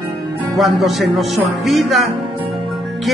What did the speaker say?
Cuando se nos olvida.